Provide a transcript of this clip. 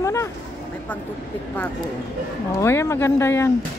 Mo na. May pang-toothpick pa ako. Oo, yan, maganda yan.